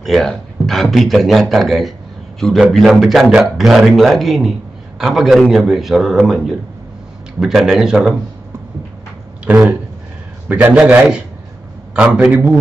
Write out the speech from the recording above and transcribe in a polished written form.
Ya, tapi ternyata guys, sudah bilang bercanda, garing lagi ini. Apa garingnya, be? Serem anjir. Bercandanya serem. Bercanda guys, sampai diburu.